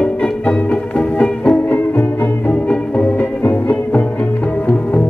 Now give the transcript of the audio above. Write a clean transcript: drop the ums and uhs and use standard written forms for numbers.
(no speech)